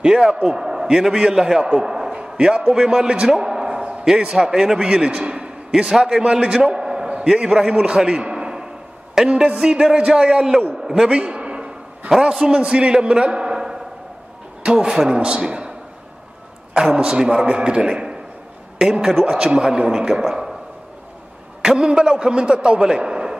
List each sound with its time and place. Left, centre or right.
0.0 s a man's voice: centre
3.2 s a sound: right
4.0 s a man's voice: centre
4.8 s a man's voice: right
8.0 s a sound: right
9.2 s a man's voice: right
9.6 s a man's voice: centre
11.1 s a sound: right
12.1 s a man's voice: centre
16.7 s a man's voice: right
18.8 s a man's voice: centre
19.5 s a man's voice: right
21.6 s a man's voice: centre